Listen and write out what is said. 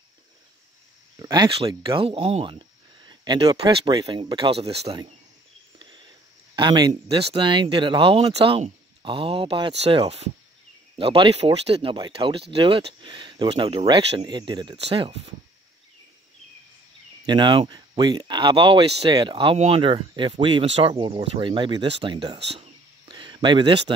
Actually go on and do a press briefing because of this thing. I mean, this thing did it all on its own, all by itself. Nobody forced it. Nobody told it to do it. There was no direction. It did it itself. You know, I've always said, I wonder if we even start World War III, maybe this thing does. Maybe this thing.